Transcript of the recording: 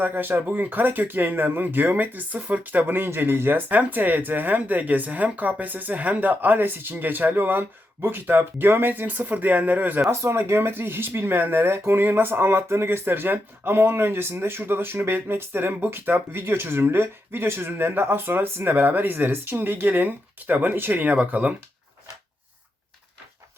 Arkadaşlar, bugün Karekök Yayınları'nın Geometri 0 kitabını inceleyeceğiz. Hem TYT hem DGS hem KPSS hem de ALES için geçerli olan bu kitap Geometrim 0 diyenlere özel. Az sonra geometriyi hiç bilmeyenlere konuyu nasıl anlattığını göstereceğim. Ama onun öncesinde şurada da şunu belirtmek isterim. Bu kitap video çözümlü. Video çözümlerini de az sonra sizinle beraber izleriz. Şimdi gelin kitabın içeriğine bakalım.